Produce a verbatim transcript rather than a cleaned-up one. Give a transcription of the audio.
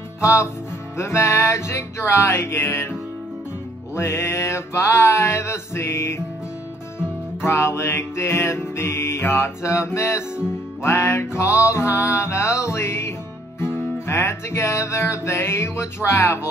Puff the Magic Dragon lived by the sea, frolicked in the autumn mist, land called Honolulu, and together they would travel.